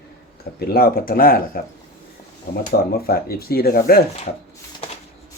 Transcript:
ครับเป็นลาวพัฒนาล่ะครับ เอามาตอนมาฝาก FC ด้วยครับเด้อครับ